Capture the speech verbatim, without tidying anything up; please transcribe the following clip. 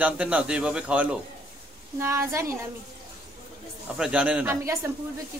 জানতেন না যে এভাবে খাওয়ালো? না, জানি না আমি। আপনারা জানেন না? আমি গেছিলাম পূর্বে।